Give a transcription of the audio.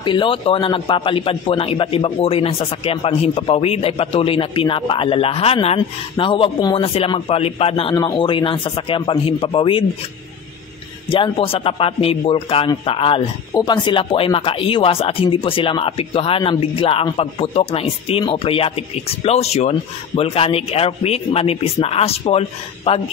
Piloto na nagpapalipad po ng iba't ibang uri ng sasakyang panghimpapawid ay patuloy na pinapaalalahanan na huwag po muna sila magpalipad ng anumang uri ng sasakyang panghimpapawid diyan po sa tapat ni Bulkang Taal upang sila po ay makaiwas at hindi po sila maapektuhan ng biglaang pagputok ng steam o phreatic explosion, volcanic earthquake, manipis na ashfall, pag